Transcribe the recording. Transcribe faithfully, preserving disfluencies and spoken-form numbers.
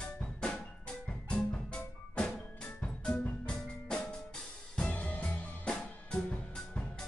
(no speech)